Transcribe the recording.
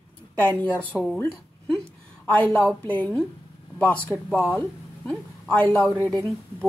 10 years old. I love playing basketball. I love reading.